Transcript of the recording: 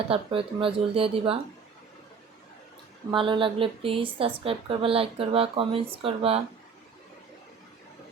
তারপরে তোমরা ঝোল দিয়ে দিবা। ভালো লাগলে প্লিজ সাবস্ক্রাইব করবা, লাইক করবা, কমেন্টস করবা।